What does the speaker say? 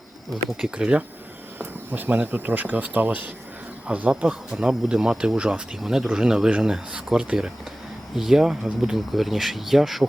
З муки криля. Ось в мене тут трошки осталось. А запах вона буде мати ужасний. Мене дружина вижене з квартири. Я, з будинку, верніше, я що